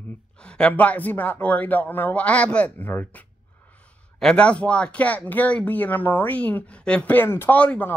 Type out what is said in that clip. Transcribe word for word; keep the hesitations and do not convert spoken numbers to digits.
And blacks him out to where he don't remember what happened. And that's why Captain Carey being a Marine, if Finn taught him all.